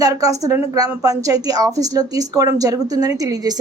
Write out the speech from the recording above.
దరఖాస్తులను గ్రామ పంచాయతీ ఆఫీసులో తీసుకోవడం జరుగుతుందని తెలియజేశారు.